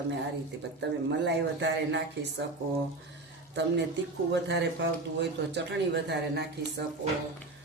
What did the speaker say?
તમે આ રીતે તમે મલાઈ વધારે નાખી શકો, તમને તીખું વધારે ભાવતું હોય તો ચટણી વધારે નાખી શકો.